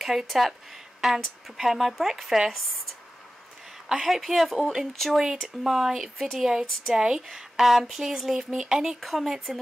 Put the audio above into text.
coat up and prepare my breakfast. I hope you have all enjoyed my video today. Please leave me any comments in the